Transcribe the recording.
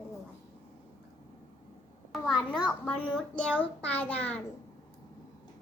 สวรรค์โลกมนุษย์แล้วบาดาล